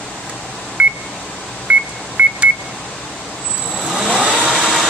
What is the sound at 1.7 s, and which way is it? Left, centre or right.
Telephone dialing, right.